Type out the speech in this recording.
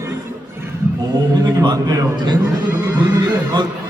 오, 있는 게 많네요. 제 눈에도 몇 개 보이는데.